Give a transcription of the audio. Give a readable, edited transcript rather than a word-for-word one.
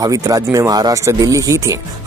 प्रभावित राज्य में महाराष्ट्र, दिल्ली ही थे।